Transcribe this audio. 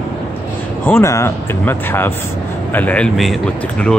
هنا المتحف العلمي والتكنولوجي.